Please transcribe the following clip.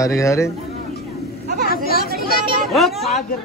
अरे अरे।